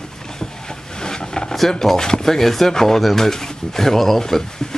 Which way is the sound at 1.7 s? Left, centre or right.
Centre.